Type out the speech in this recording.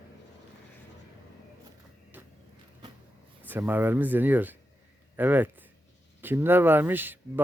Semaverimiz yanıyor. Evet. Kimler varmış?